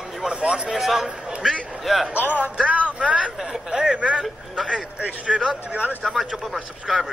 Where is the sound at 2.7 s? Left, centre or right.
Right.